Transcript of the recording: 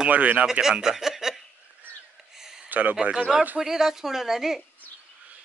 उम्र हुई ना अब क्या करता। चलो भाई करोड़ पूरी रात छोड़ना नहीं।